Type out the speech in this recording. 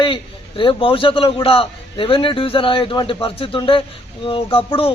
రేపు భవిష్యత్తులో కూడా రెవెన్యూ డివిజన్ అయ్యేటువంటి పరిస్థితి ఉండే. ఒకప్పుడు.